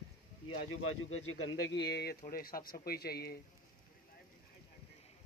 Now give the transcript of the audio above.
ये आजू बाजू का जो गंदगी है, ये थोड़े साफ सफाई चाहिए।